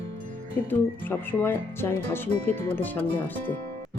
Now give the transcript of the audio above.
কিন্তু সবসময় চাই হাসি মুখে তোমাদের সামনে আসতে।